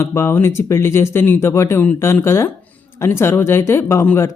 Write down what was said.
నాకు బావనిచ్చి పెళ్లి చేస్తే నీతో పాటే ఉంటాను కదా అని సరోజ అయితే బామ్మగారు.